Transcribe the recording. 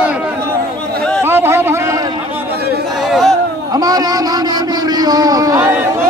बाबा हमारी मांगे पूरी हो।